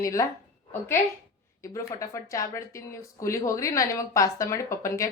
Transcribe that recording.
ಏನಿಲ್ಲ. ಓಕೆ, ಇಬ್ರು ಫಟಾಫಟ್ ಚಾ ಬ್ರೆಡ್ ತಿಂದು ನೀವು ಸ್ಕೂಲಿಗೆ ಹೋಗ್ರಿ. ನಾನು ನಿಮಗೆ ಪಾಸ್ತಾ ಮಾಡಿ ಪಪ್ಪನ್ಗೆ.